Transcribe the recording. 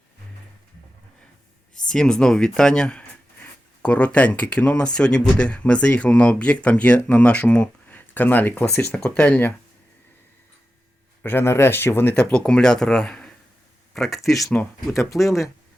Всім знову вітання. Коротеньке кіно у нас сьогодні буде. Ми заїхали на об'єкт, там є на нашому каналі класична котельня. Вже нарешті вони теплоакумулятора практично утеплили.